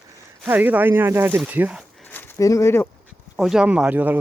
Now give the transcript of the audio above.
Her yıl aynı yerlerde bitiyor. Benim öyle hocam var diyorlar.